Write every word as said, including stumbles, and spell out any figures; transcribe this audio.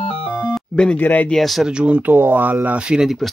Bene, direi di essere giunto alla fine di questo.